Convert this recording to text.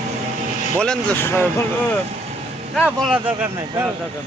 বলেন যে। না, বলার দরকার নাই, বলার দরকার।